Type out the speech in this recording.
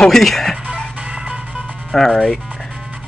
Alright.